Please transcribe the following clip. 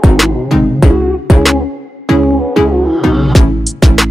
(no speech)